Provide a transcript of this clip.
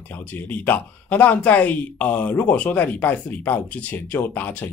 调节力道。那当然在如果说在礼拜四、礼拜五之前就达成。